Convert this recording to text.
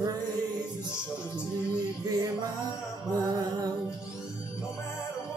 Praises shall continually be in my mouth. No matter.